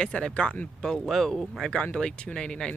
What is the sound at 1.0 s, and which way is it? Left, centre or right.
Speech, centre.